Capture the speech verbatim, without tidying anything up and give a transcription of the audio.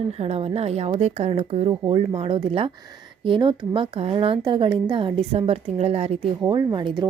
ಹಣವನ್ನು ಯಾವುದೇ ಕಾರಣಕ್ಕೂ ಇವರು ಹೋಲ್ಡ್ ಮಾಡೋದಿಲ್ಲ. ಏನೋ ತುಂಬ ಕಾರಣಾಂತರಗಳಿಂದ ಡಿಸೆಂಬರ್ ತಿಂಗಳಲ್ಲಿ ಆ ರೀತಿ ಹೋಲ್ಡ್ ಮಾಡಿದರು.